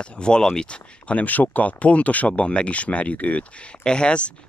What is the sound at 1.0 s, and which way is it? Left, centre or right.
Speech, left.